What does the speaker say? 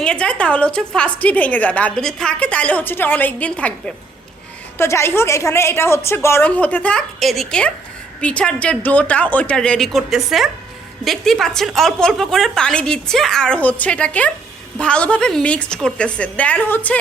ভেঙে যায় তাহলে হচ্ছে ফার্স্টই ভেঙে যাবে, আর যদি থাকে তাহলে হচ্ছে এটা অনেক দিন থাকবে। তো যাই হোক, এখানে এটা হচ্ছে গরম হতে থাক, এদিকে পিঠার যে ডোটা ওইটা রেডি করতেছে। দেখতেই পাচ্ছেন অল্প অল্প করে পানি দিচ্ছে আর হচ্ছে এটাকে ভালোভাবে মিক্সড করতেছে। দেন হচ্ছে।